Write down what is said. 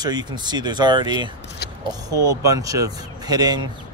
So you can see there's already a whole bunch of pitting.